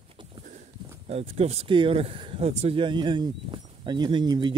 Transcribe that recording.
Radkovský vrch odsud ani není vidět.